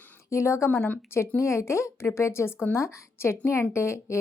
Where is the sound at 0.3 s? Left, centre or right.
Left.